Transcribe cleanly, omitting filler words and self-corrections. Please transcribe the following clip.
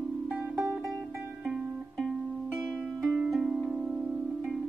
(no speech)